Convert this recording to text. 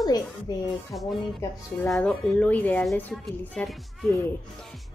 De jabón encapsulado, lo ideal es utilizar que